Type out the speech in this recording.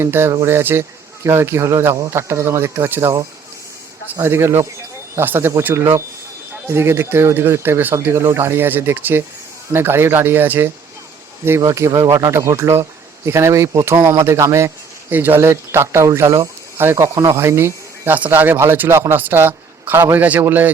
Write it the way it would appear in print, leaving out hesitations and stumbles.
চিন্তায় পড়ে আছে কীভাবে কী হলো। দেখো ট্রাক্টরটা তোমরা দেখতে পাচ্ছ, দেখো চারিদিকে লোক, রাস্তাতে প্রচুর লোক, এদিকে দেখতে হবে ওদিকে দেখতে হবে, সব দিকে লোক দাঁড়িয়ে আছে দেখছে, অনেক গাড়িও দাঁড়িয়ে আছে। দেখবা কীভাবে ঘটনাটা ঘটলো। এখানে এই প্রথম আমাদের গ্রামে এই জলে ট্রাক্টর উল্টালো, আগে কখনো হয়নি। রাস্তাটা আগে ভালো ছিল, এখন রাস্তাটা খারাপ হয়ে গেছে বলে।